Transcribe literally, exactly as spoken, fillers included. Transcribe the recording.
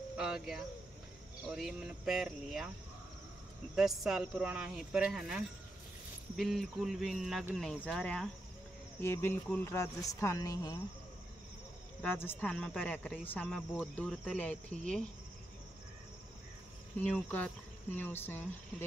आ गया और ये मैंने पैर लिया। दस साल पुराना ही पर है ना, बिल्कुल भी नग नहीं जा रहा। ये बिल्कुल राजस्थानी है, राजस्थान में पहरा करे। ईसा मैं बहुत दूर तक ले आई थी ये, न्यू का न्यू से।